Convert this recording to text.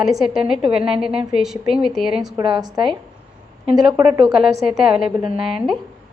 తాళి సెట్ అండి, 1299 free shipping with ear rings కూడా వస్తాయి. ఇందులో కూడా టూ కలర్స్ అయితే అవైలబుల్ ఉన్నాయండి.